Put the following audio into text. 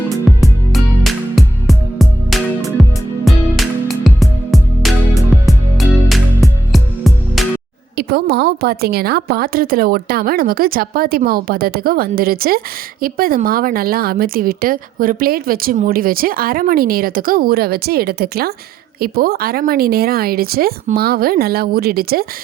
இப்போ மாவு பார்த்திங்கன்னா பாத்திரத்தில் ஒட்டாமல் நமக்கு சப்பாத்தி மாவு பதத்துக்கு வந்துருச்சு. இப்போ இந்த மாவை நல்லா அமுத்தி விட்டு ஒரு பிளேட் வச்சு மூடி வச்சு அரை மணி நேரத்துக்கு ஊற வச்சு எடுத்துக்கலாம். இப்போது அரை மணி நேரம் ஆயிடுச்சு, மாவு நல்லா ஊறிடுச்சு.